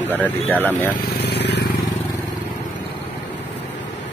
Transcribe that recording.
Karena di dalam ya.